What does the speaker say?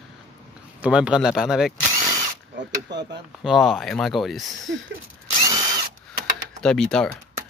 On peut même prendre la panne avec. Ah, peut-être pas la panne. Ah, elle m'en calisse. C'est un beater.